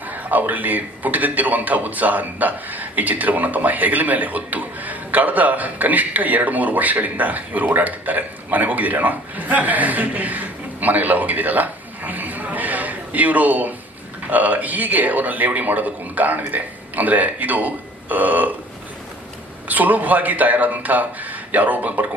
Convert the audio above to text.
ಅವರಲ್ಲಿ ಪುಟಿದೆದ್ದಿರುವಂಥ ಉತ್ಸಾಹದಿಂದ ಈ ಚಿತ್ರವನ್ನು ತಮ್ಮ ಹೆಗಲ ಮೇಲೆ ಹೊತ್ತು ಕಳೆದ ಕನಿಷ್ಠ 2-3 ವರ್ಷಗಳಿಂದ ಇವರು ಓಡಾಡ್ತಿದ್ದಾರೆ. ಮನೆಗೆ ಹೋಗಿದ್ದೀರೇನೋ? ಮನೆಗೆಲ್ಲ ಹೋಗಿದ್ದೀರಲ್ಲ. ಇವರು ಹೀಗೆ ಅವರನ್ನ ಲೇವಡಿ ಮಾಡೋದಕ್ಕೂ ಒಂದು ಕಾರಣವಿದೆ. ಅಂದರೆ ಇದು ಸುಲಭವಾಗಿ ತಯಾರಾದಂಥ ಯಾರೋ ಒಬ್ಬ ಬರ್ಕೊಂಡು.